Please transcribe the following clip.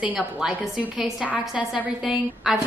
Thing up like a suitcase to access everything. I've